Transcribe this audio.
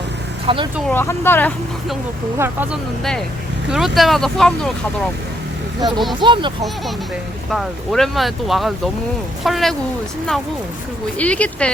간헐적으로 한 달에 한 번 정도 공사를 빠졌는데 그럴 때마다 후암동을 가더라고요. 그래서 너무 후암동 가고 싶었는데 일단 오랜만에 또 와가지고 너무 설레고 신나고, 그리고 1기 때.